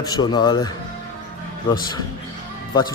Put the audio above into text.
Lepszą, no ale proszę. Dwa.